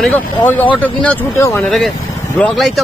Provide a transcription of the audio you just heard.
भनेको अटो किन छुट्यो भनेर के भ्लगलाई त।